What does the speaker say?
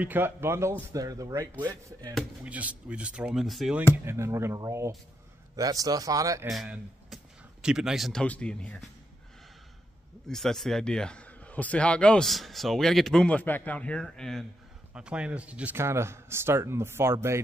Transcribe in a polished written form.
Cut bundles, they're the right width, and we just throw them in the ceiling, and then we're gonna roll that stuff on it and keep it nice and toasty in here. At least that's the idea. We'll see how it goes. So we gotta get the boomlift back down here, and my plan is to just kind of start in the far bay.